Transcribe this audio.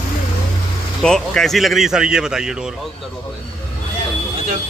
तो कैसी लग रही है सर, ये बताइए डोर?